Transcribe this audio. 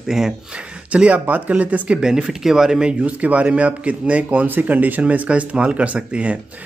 हैं। चलिए आप बात कर लेते हैं इसके बेनिफिट के बारे में, यूज़ के बारे में, आप कितने कौन सी कंडीशन में इसका इस्तेमाल कर सकते हैं।